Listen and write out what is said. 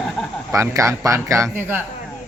ปานกลางปานกลาง นี่ก็